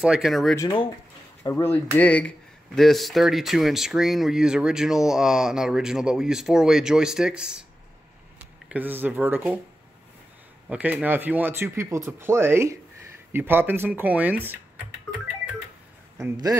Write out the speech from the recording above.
Like an original. I really dig this 32-inch screen. We use original, not original, but we use four-way joysticks because this is a vertical. Okay, now if you want two people to play, you pop in some coins, and then